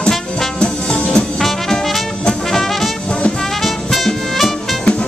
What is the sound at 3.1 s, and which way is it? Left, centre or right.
Brass instrument, left.